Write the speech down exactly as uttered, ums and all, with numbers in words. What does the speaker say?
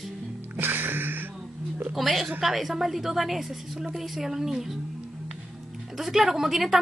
Comer sus cabezas, malditos daneses. Eso es lo que dice a los niños. Entonces, claro, como tienen tan